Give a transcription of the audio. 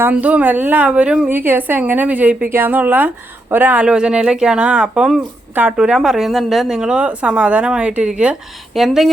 നന്ദുവും എല്ലാവരും ഈ കേസ് എങ്ങനെ വിജയിപ്പിക്കാന്നുള്ള ഒരാലോചനയിലേക്കാണ്. അപ്പം കാട്ടൂരാൻ പറയുന്നുണ്ട്, നിങ്ങൾ സമാധാനമായിട്ടിരിക്കുക, എന്തെങ്കിലും.